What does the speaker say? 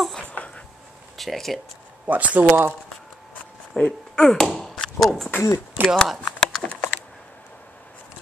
Check it. Watch the wall. Wait. Oh, good God.